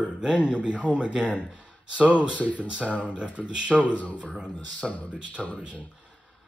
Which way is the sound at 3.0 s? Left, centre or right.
Right.